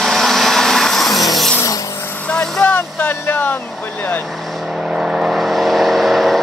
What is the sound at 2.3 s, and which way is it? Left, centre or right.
Vehicle, centre.